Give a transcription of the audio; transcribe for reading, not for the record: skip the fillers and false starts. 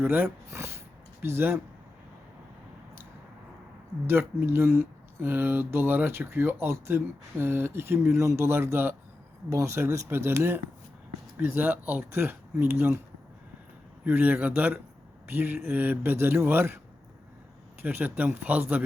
Göre bize 4 milyon dolara çıkıyor. 6 2 milyon dolar da bonservis bedeli bize 6 milyon euroya kadar bir bedeli var. Gerçekten fazla.